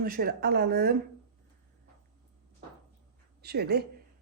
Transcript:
Bunu şöyle alalım. Şöyle.